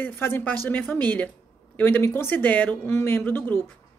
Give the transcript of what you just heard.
Fazem parte da minha família. Eu ainda me considero um membro do grupo.